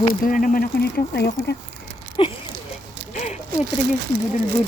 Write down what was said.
Budol na naman ako nito. Ayoko na. Putragis, budol-budol.